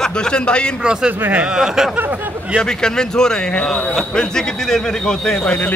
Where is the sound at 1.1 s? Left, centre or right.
Right.